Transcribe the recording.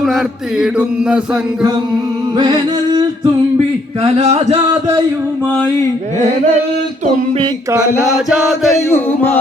ഉണർത്തിയിടുന്ന സംഘം. വേനൽ തുമ്പി കലാജാതയുമായി. വേനൽ തുമ്പി കലാജാതയുമായി.